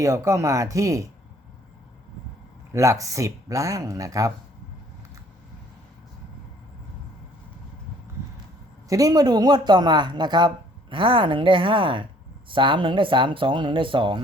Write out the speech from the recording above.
ยวก็มาที่ หลัก10ล่างนะครับ ทีนี้มาดูงวดต่อมานะครับ5 1ได้5 3 1ได้3 2 1ได้2